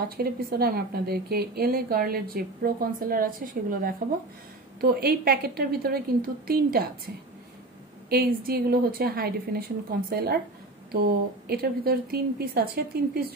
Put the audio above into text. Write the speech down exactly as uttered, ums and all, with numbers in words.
আজকের এপিসোডে আমি আপনাদেরকে এলএ গার্লের যে প্রো কনসিলার আছে সেগুলো দেখাবো। তো এই প্যাকেটটার ভিতরে কিন্তু তিনটা আছে, এইচডি এগুলো হচ্ছে high definition concealer. তো এটার ভিতরে তিন পিস আছে, তিন পিস।